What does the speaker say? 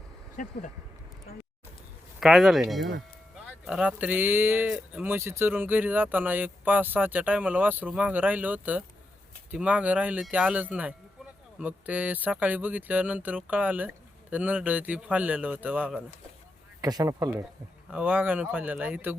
काय झालंय नेमकं? रात्री म्हशी चरून घरी जाताना एक 5-6च्या टायमाला वासरू मागं राहिलं होतं. ती मागं राहिलं, ते आलंच नाही. मग ते सकाळी बघितल्यानंतर कळालं तर नरड ती फाडलेलं होतं वाघानं. कशानं फाडलं? वाघानं फाडलेलं इथं.